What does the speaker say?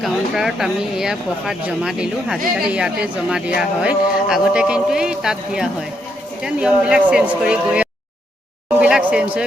কাউণ্টাৰত আমি এয়া প্ৰসাদ জমা দিলোঁ। আজিকালি ইয়াতে জমা দিয়া হয়, আগতে কিন্তু এই তাত দিয়া হয়। এতিয়া নিয়মবিলাক চেঞ্জ কৰি গৈ, নিয়মবিলাক চেঞ্জ হৈ।